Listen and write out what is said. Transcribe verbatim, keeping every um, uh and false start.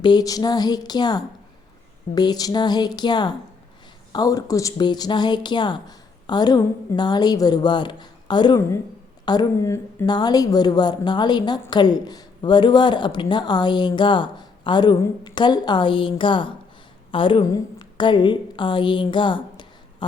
बेचना है क्या? बेचना है क्या? और कुछ बेचना है क्या? அருண் நாளை வருவார். அருண் அருண் நாளை வருவார். நாளைனா கல், வருவார் அப்படின்னா ஆயேங்கா. அருண் கல் ஆயேங்கா. அருண் கல் ஆயேங்கா.